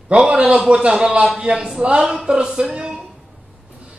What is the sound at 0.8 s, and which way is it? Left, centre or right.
Speech, right.